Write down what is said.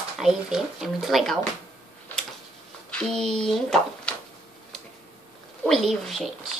Aí ver, é muito legal. E então, o livro, gente,